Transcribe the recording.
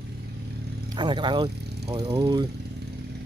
Ăn này các bạn ơi. Ôi ôi.